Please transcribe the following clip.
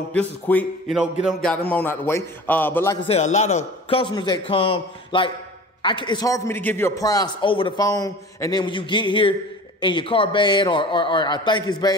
This is quick, you know, got them on out the way. But like I said, a lot of customers that come, like, it's hard for me to give you a price over the phone, and then when you get here and your car bad or I think it's bad.